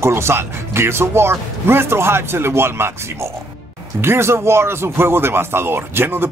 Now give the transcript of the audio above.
Colosal Gears of War, nuestro hype se elevó al máximo. Gears of War es un juego devastador, lleno de